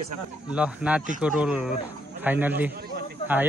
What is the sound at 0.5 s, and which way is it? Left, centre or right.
Speech, centre.